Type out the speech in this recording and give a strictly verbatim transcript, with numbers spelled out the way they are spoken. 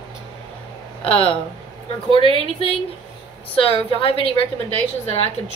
uh, recorded anything. So if y'all have any recommendations that I can